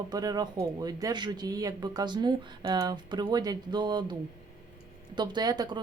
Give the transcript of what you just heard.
Перераховують, держать її якби казну, приводять до ладу. Тобто я так.